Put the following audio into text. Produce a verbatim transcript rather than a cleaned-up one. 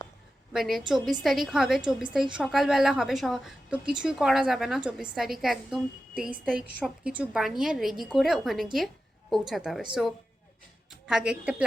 মানে চব্বিশ তারিখ হবে, চব্বিশ তারিখ সকালবেলা হবে, তো কিছুই করা যাবে না চব্বিশ তারিখে, একদম তেইশ তারিখ সব কিছু বানিয়ে রেডি করে ওখানে গিয়ে পৌঁছাতে হবে। সো আগে একটা।